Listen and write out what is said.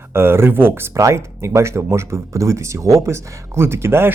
Ривок спрайт, як бачите, можете подивитись його опис. Коли ти кидаєш.